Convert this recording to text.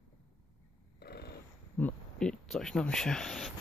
No i coś nam się.